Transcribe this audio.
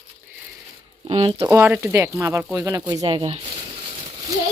তো ও আর একটু দেখ মা, আবার কই কোনা কই জায়গা।